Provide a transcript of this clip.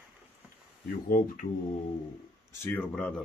You hope to see your brother.